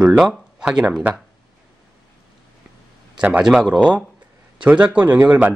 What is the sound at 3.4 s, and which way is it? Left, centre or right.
Speech, centre.